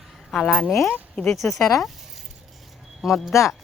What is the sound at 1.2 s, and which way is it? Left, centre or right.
Speech, centre.